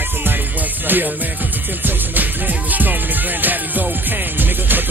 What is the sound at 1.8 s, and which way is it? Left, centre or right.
Music, right.